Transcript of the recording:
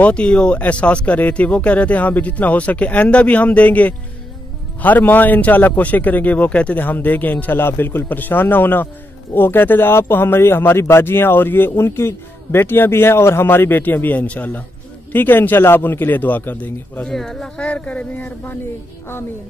बहुत ही वो एहसास कर रहे थे। वो कह रहे थे हाँ भी जितना हो सके आइंदा भी हम देंगे, हर माह इंशाल्लाह कोशिश करेंगे। वो कहते थे हम देंगे इंशाल्लाह, आप बिल्कुल परेशान ना होना। वो कहते थे आप हमारी बाजी हैं और ये उनकी बेटियां भी हैं और हमारी बेटियां भी हैं इंशाल्लाह। ठीक है, इंशाल्लाह आप उनके लिए दुआ कर देंगे। अल्लाह खैर करे, मेहरबानी, आमीन।